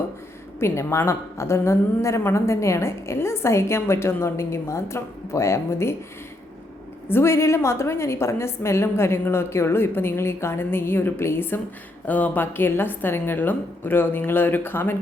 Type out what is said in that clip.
പിന്നെ മണം, അതൊന്നൊന്നര മണം തന്നെയാണ്. എല്ലാം സഹിക്കാൻ പറ്റുമെന്നുണ്ടെങ്കിൽ മാത്രം പോയാൽ മതി. സൂ ഏരിയയിൽ മാത്രമേ ഞാൻ ഈ പറഞ്ഞ സ്മെല്ലും കാര്യങ്ങളും ഒക്കെ ഉള്ളൂ. ഇപ്പോൾ നിങ്ങൾ ഈ കാണുന്ന ഈ ഒരു പ്ലേസും ബാക്കി എല്ലാ സ്ഥലങ്ങളിലും നിങ്ങളൊരു കാം ആൻഡ്